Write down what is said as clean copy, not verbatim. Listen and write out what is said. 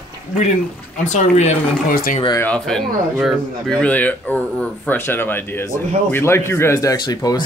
We didn't. I'm sorry we haven't been posting very often. We're fresh out of ideas. We'd like you guys to actually post.